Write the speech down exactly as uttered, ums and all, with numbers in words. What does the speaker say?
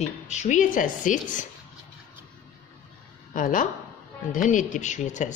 شوية تاع الزيت، voilà، ندهن يدي بشوية تاع.